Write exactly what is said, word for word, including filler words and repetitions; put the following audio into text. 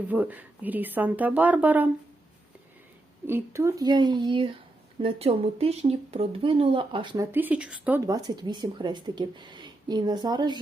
В грі Санта-Барбара. І тут я її на цьому тижні продвинула аж на тисячу сто двадцять вісім хрестиків. І на зараз.